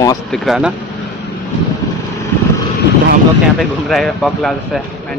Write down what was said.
मस्त दिख रहा है ना। तो हम लोग यहाँ पे घूम रहे हैं पगला जैसे।